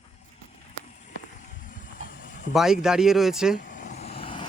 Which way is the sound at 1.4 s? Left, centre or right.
Left.